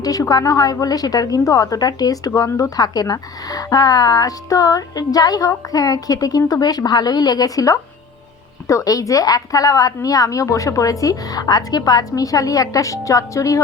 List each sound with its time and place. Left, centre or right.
0.0 s a woman's voice: left